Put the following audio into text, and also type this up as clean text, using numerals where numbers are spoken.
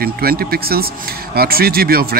20 pixels, 3 GB of